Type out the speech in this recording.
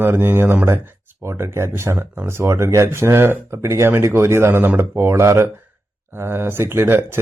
പറഞ്ഞു കഴിഞ്ഞാൽ നമ്മുടെ സ്പോട്ടഡ് ക്യാറ്റ്ഫിഷാണ്. നമ്മൾ സ്പോട്ടഡ് ക്യാറ്റ്ഫിഷിനെ പിടിക്കാൻ വേണ്ടി കോരിയതാണ്. നമ്മുടെ പോളാർ സിക്ലിഡ്.